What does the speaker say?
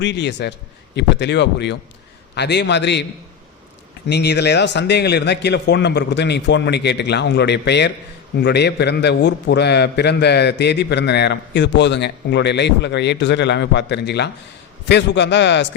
புரியலையே சார், இப்போ தெளிவாக புரியும். அதே மாதிரி நீங்கள் இதில் ஏதாவது சந்தேகங்கள் இருந்தால் கீழே ஃபோன் நம்பர் கொடுத்து நீங்கள் ஃபோன் பண்ணி கேட்டுக்கலாம். உங்களுடைய பெயர், உங்களுடைய பிறந்த ஊர், பிறந்த தேதி, பிறந்த நேரம், இது போதுங்க. உங்களுடைய லைஃப்பில் இருக்கிற A to Z எல்லாமே பார்த்து தெரிஞ்சுக்கலாம். ஃபேஸ்புக்காக இருந்தால்.